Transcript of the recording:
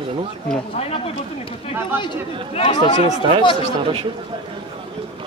Nu? Da. Asta cine stai? Ăsta în roșu?